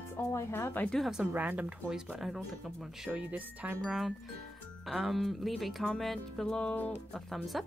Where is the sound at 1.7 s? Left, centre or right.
Centre.